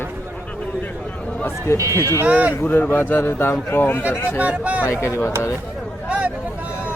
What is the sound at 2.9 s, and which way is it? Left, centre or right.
Speech, left.